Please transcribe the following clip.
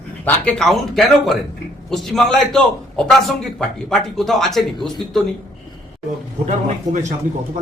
তাকে কাউন্ট কেন করেন? পশ্চিমবাংলায় তো অপ্রাসঙ্গিক পার্টি, পার্টি কোথাও আছে নাকি? অস্তিত্ব নেই। ভোটার অনেক কমেছে, আপনি গতকাল।